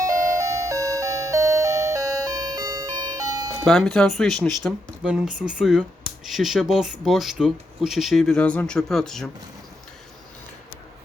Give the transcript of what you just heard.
Ben bir tane su içmiştim. Benim suyu şişe boştu. Bu şişeyi birazdan çöpe atacağım.